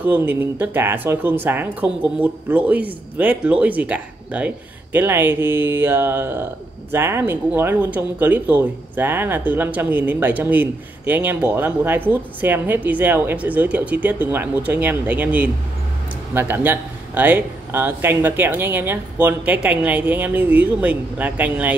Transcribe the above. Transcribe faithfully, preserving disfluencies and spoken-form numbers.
Khương thì mình tất cả soi khương sáng, không có một lỗi vết lỗi gì cả. Đấy, cái này thì uh, giá mình cũng nói luôn trong clip rồi, giá là từ năm trăm nghìn đến bảy trăm nghìn. Thì anh em bỏ ra một hai phút xem hết video, em sẽ giới thiệu chi tiết từng loại một cho anh em để anh em nhìn và cảm nhận. Đấy, à, cành và kẹo nha anh em nhé. Còn cái cành này thì anh em lưu ý giúp mình là cành này.